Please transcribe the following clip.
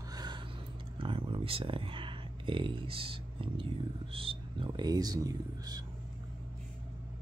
All right, what do we say? A's and U's. No A's and U's.